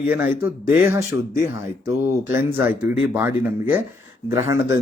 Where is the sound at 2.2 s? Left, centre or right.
Centre.